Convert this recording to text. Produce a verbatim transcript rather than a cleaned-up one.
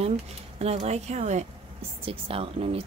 And I like how it sticks out underneath.